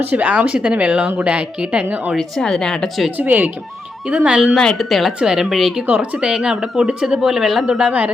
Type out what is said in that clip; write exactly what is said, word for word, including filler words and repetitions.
കുറച്ച് ആവശ്യത്തിന് വെള്ളവും കൂടെ ആക്കിയിട്ട് അങ്ങ് ഒഴിച്ച് അതിനെ അടച്ചു വെച്ച് വേവിക്കും. ഇത് നന്നായിട്ട് തിളച്ച് വരുമ്പോഴേക്ക് കുറച്ച് തേങ്ങ അവിടെ പൊടിച്ചതുപോലെ വെള്ളം തൊടാതെ.